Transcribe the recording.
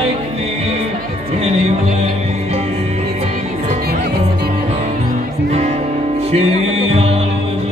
Like me anyway. She always.